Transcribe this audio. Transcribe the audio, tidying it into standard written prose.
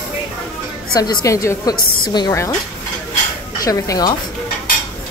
So I'm just going to do a quick swing around, show everything off.